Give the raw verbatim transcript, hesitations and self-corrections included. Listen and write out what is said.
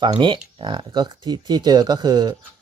ฝั่งนี้อ่าก็ที่ที่เจอก็คือ